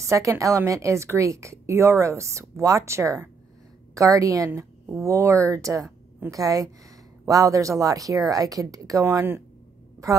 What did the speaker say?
Second element is Greek, Euros, watcher, guardian, ward. Okay. Wow, there's a lot here. I could go on.